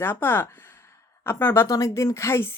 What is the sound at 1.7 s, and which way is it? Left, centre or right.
Speech, left.